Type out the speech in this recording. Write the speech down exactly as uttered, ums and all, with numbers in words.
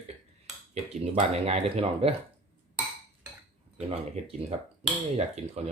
เฮ็ดกินอยู่บ้านง่ายๆเด้อพี่น้องเด้อ พี่น้องอยากเฮ็ดกินครับเอ้ยอยากกินข้าวเหนียว